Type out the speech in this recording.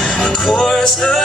A chorus.